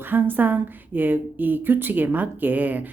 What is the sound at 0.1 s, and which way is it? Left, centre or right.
A woman's voice, right.